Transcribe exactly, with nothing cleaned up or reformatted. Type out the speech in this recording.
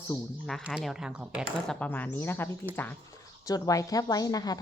ศูนย์นะคะ แนวทางของแอดก็จะประมาณนี้นะคะ พี่ๆจ๋าจดไว้แคปไว้นะคะ